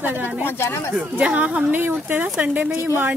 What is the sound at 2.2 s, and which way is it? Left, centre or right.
Speech, right.